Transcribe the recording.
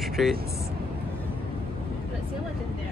Streets. But Singapore just there.